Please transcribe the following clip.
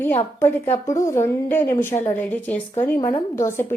అప్పటికప్పుడు 2 నిమిషాల్లో రెడీ చేసుకొని మనం దోశ.